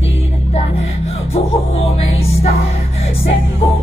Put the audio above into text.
Tiedetään puhuu meistä sen kun.